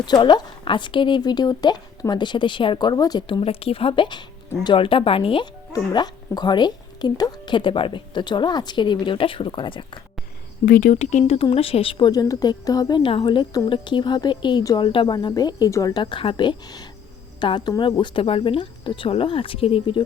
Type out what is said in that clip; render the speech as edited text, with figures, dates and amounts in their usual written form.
চলো আজকের এই ভিডিওতে তোমাদের সাথে শেয়ার করব যে তোমরা কিভাবে জলটা বানিয়ে তোমরা ঘরে কিন্তু খেতে পারবে। তো চলো আজকের এই ভিডিওটা শুরু করা যাক। ভিডিওটি কিন্তু তোমরা শেষ পর্যন্ত দেখতে হবে, না হলে তোমরা কিভাবে এই জলটা বানাবে, এই জলটা খাবে তা তোমরা বুঝতে পারবে না। তো চলো আজকের এই ভিডিও।